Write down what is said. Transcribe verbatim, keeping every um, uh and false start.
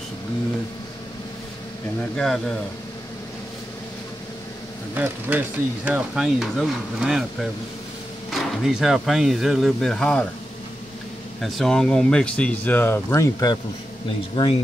So good. And I got uh, I got the rest of these jalapenos. Those are banana peppers, and these jalapenos, they're a little bit hotter. And so I'm gonna mix these uh, green peppers, these green.